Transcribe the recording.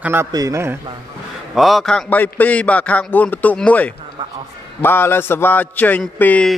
ខាងណា2ណា បាទ អូខាង3 2បាទខាង4បន្ទុក1 បាទអស់ បាទឥឡូវសវ៉ាចេញពី។